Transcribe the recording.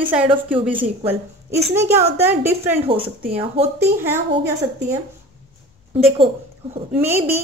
Side of cube is equal. इसमें क्या होता है, डिफरेंट हो सकती हैं, होती हैं, हो क्या सकती हैं, देखो मे बी।